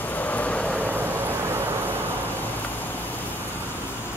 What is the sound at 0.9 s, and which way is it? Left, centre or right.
Vehicle, right.